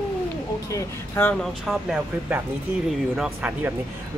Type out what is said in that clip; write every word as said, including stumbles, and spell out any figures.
โอเค ถ้าน้องๆชอบแนวคลิปแบบนี้ที่รีวิวนอกสถานที่แบบนี้